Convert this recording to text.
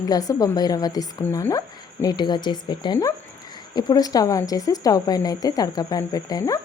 Glass Bombay రవ్వ తీసుకున్నాను, నీట్గా చేసి పెట్టాను. ఇప్పుడు స్టవ్ ఆన్ చేసి స్టవ్ పైన అయితే తడక ప్యాన్ పెట్టాను.